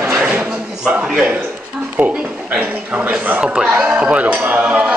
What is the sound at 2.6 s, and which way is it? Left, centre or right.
Speech, right.